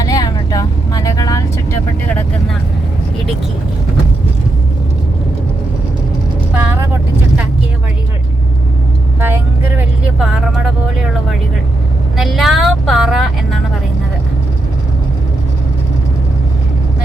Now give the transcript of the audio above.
മലയാണ് കേട്ടോ, മലകളാൽ ചുറ്റപ്പെട്ട് കിടക്കുന്ന ഇടുക്കി. പാറ പൊട്ടിച്ചുണ്ടാക്കിയ വഴികൾ, ഭയങ്കര വലിയ പാറമട പോലെയുള്ള വഴികൾ. നെല്ലാപ്പാറ എന്നാണ് പറയുന്നത്.